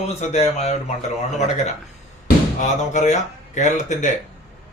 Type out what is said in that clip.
ശ്രദ്ധേയമായ ഒരു മണ്ഡലമാണ് വടകര. നമുക്കറിയാം, കേരളത്തിന്റെ